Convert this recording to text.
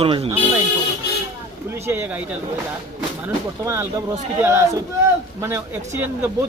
আমরা ইনফরমেশন। পুলিশে এই গাড়িটা লইয়া যায়। মানুষ বর্তমান আলগাপুর হসপিটাল আছে, মানে অ্যাক্সিডেন্ট বহুত।